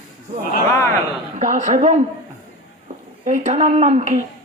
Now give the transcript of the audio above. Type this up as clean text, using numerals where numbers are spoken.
গাছ এবং এই থানার নাম কি?